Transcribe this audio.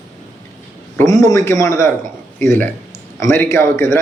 ரொம்ப முக்கியமானதாக இருக்கும். இதில் அமெரிக்காவுக்கு எதிராக.